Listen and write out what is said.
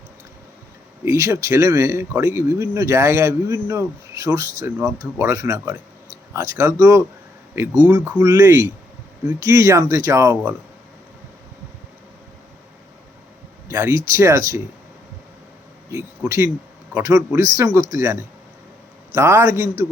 এইসব ছেলে মেয়ে করে কি, বিভিন্ন জায়গায় বিভিন্ন সোর্সের মাধ্যমে পড়াশোনা করে। আজকাল তো এই গুগল খুললেই তুমি কী জানতে চাও বলো, যার ইচ্ছে আছে, যে কঠিন কঠোর পরিশ্রম করতে জানে, তার কিন্তু।